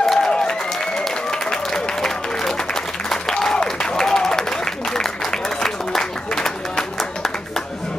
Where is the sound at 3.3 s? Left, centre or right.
Centre.